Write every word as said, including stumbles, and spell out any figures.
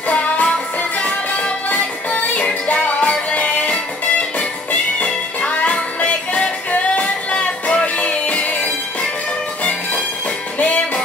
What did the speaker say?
Promises I'll always be your darling. I'll make a good life for you. Memories.